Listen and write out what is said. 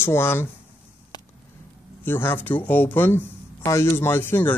One you have to open. I use my finger.